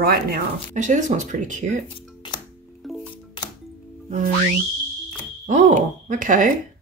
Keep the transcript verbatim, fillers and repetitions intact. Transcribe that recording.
Right now. Actually, this one's pretty cute. Um, oh, okay.